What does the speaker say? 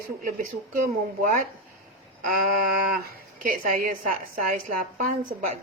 Lebih suka membuat kek saya saiz 8 sebab.